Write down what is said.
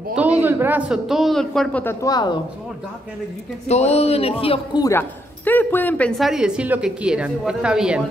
Todo el brazo, todo el cuerpo tatuado. It's all dark energy. You can see Todo energía oscura. Ustedes pueden pensar y decir lo que quieran, está bien.